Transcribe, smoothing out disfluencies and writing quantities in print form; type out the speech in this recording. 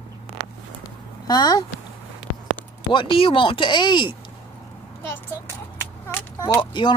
Huh? What do you want to eat? What, you want